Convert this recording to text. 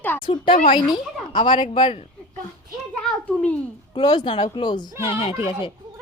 শ্যুটটা হয়নি, আবার একবার। কাছে যাও তুমি। ক্লোজ, দাঁড়াও, ক্লোজ। হ্যাঁ হ্যাঁ, ঠিক আছে।